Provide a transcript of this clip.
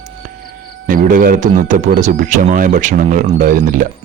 നബിയുടെ കാലത്ത് ഇന്നത്തെ പോലെ സുഭിക്ഷമായ ഭക്ഷണങ്ങൾ ഉണ്ടായിരുന്നില്ല.